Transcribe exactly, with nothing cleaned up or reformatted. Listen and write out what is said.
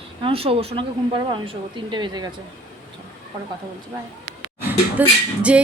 এখন শোবো, সোনাকে ঘুম পাড়াবো, আমি শোবো। তিনটে বেজে গেছে, চলো পরে কথা বলছি, বাই। তো যে।